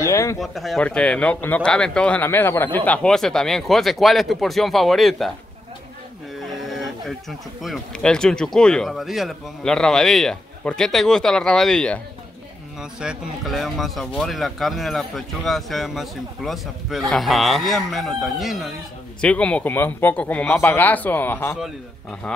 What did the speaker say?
Bien, porque no caben todos en la mesa. Por aquí está José también. José, ¿cuál es tu porción favorita? El chunchucuyo. El chunchucuyo. La rabadilla le podemos. La rabadilla. ¿Por qué te gusta la rabadilla? No sé, como que le da más sabor y la carne de la pechuga se ve más simplosa, pero sí es menos dañina, dice. Sí, como es un poco como más bagazo, ajá. Más sólida. Ajá.